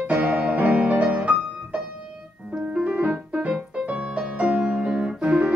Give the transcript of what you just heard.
(no speech)